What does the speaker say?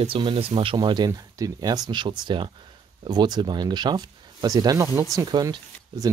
Zumindest mal schon mal den ersten Schutz der Wurzelballen geschafft. Was ihr dann noch nutzen könnt, sind